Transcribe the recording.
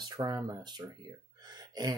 TriMaster here.